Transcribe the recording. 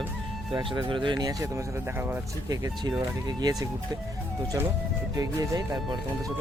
তো একসাথে ধরে ধরে নিয়ে আসি, তোমার সাথে দেখা করাচ্ছি কে কে ছিল, ওরা কে কে গিয়েছে ঘুরতে। তো চলো একটু এগিয়ে যাই, তারপর তোমাদের সাথে।